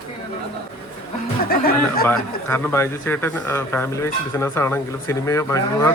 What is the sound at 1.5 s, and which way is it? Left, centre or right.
Speech, left.